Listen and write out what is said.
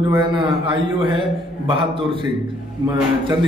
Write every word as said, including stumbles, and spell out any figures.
जो है ना आई ओ है बहादुर सिंह चंडीगढ़।